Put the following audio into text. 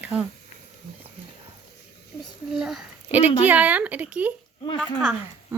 খাও। বিসমিল্লাহ। এটা কি আয়ান? এটা কি? মাখা।